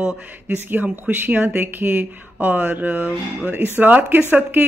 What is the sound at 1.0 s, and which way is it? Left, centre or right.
Speech, right.